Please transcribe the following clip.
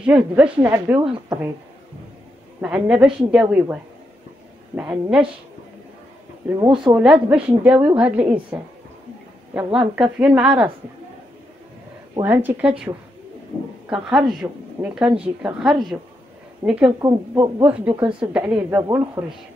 جهد باش نعبيوه للطبيب، ما عندنا باش نداويوه، ما عندناش الموصولات باش نداويو هذا الإنسان. يلا مكافيين مع راسنا. وهانتي كتشوف كنخرجوا، ملي كنجي كنخرجوا، ملي كنكون بوحدو كنسد عليه الباب ونخرج.